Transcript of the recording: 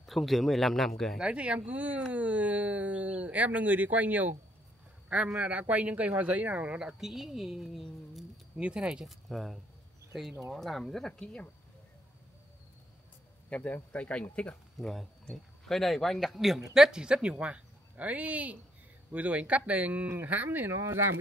Không dưới 15 năm cơ anh. Đấy thì em là người đi quay nhiều. Em đã quay những cây hoa giấy nào nó đã kỹ như thế này chưa? Vâng. Cây nó làm rất là kỹ em ạ. Em thấy không? Tay cành thích không? Vâng. Đấy. Cây này của anh đặc điểm là Tết thì rất nhiều hoa. Đấy. Vừa rồi anh cắt đây anh hãm thì nó ra một.